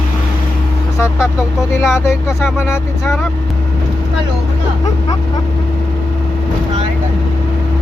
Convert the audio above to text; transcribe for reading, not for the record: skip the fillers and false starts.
Nasa 3 tonelada yung kasama natin sa harap. Naloko na. Tayo na.